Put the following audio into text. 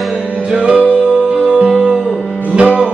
Shenandoah.